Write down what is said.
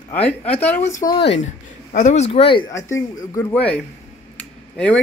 I thought it was fine. I thought it was great. I think a good way. Anyway.